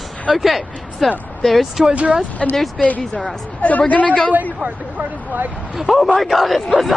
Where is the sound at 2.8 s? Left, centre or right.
Left.